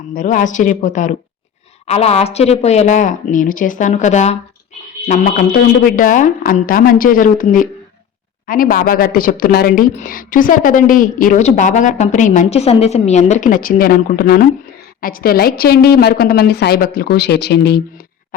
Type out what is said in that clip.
అందరూ ఆశ్చర్యపోతారు. అలా ఆశ్చర్యపోయేలా నేను చేస్తాను కదా. నమ్మకంతో ఉండు బిడ్డ, అంతా మంచిగా జరుగుతుంది అని బాబాగారితో చెప్తున్నారండి. చూశారు కదండి, ఈరోజు బాబాగారు పంపిన ఈ మంచి సందేశం మీ అందరికీ నచ్చింది అని అనుకుంటున్నాను. నచ్చితే లైక్ చేయండి, మరికొంతమంది సాయి భక్తులకు షేర్ చేయండి.